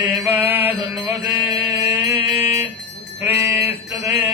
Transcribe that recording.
దేవాసన్వసే. శ్రేష్ఠ.